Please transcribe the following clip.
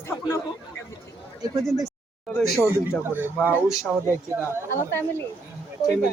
স্থাপনা হোক, এভরিথিং। এই কদিন সহযোগিতা করে বা উৎসাহ দেয় কিনা? আমার ফ্যামিলি। ফ্যামিলি।